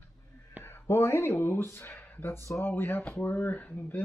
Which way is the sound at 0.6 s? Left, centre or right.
Left.